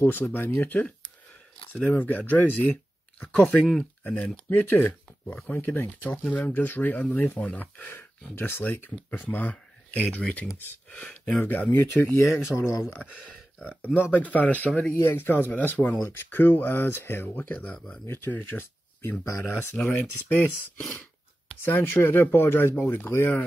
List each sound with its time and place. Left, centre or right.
0.0 s speech: left
12.0 s speech: left
14.1 s speech: left
15.0 s speech: left